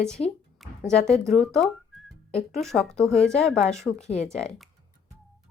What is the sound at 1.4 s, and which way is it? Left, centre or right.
Speech, centre.